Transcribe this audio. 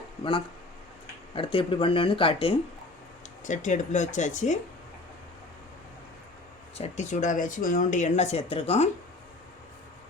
வணக்கம். அடுத்து எப்படி பண்ணணுன்னு காட்டு. சட்டி அடுப்பில் வச்சாச்சு. சட்டி சூடாக வச்சு கொஞ்சோண்டு எண்ணெய் சேர்த்துருக்கோம்.